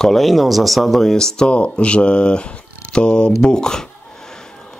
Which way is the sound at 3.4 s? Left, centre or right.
Centre.